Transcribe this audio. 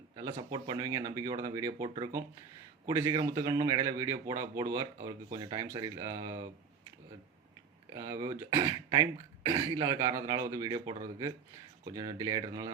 நல்லா சப்போர்ட் பண்ணுவீங்க நம்பிக்கையோடு தான் வீடியோ போட்டிருக்கோம். கூடிய சீக்கிரம் முத்துக்கண்ணனும் இடையில வீடியோ போடுவார். அவருக்கு கொஞ்சம் டைம் சரி, டைம் இல்லாத காரணத்தினால வந்து வீடியோ போடுறதுக்கு கொஞ்சம் டிலே ஆகிட்டதுனால.